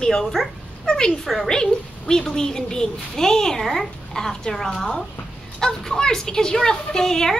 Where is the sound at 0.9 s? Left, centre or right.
Centre.